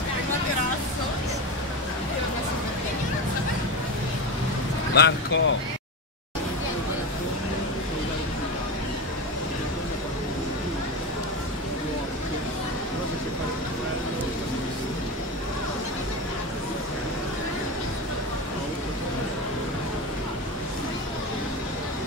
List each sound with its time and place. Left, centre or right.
4.9 s speech: left